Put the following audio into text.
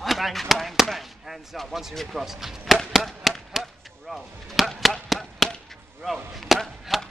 Bang, bang, bang. Hands up. 1, 2, hook cross. Roll. Roll.